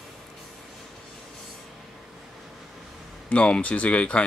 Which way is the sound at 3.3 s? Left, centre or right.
Left.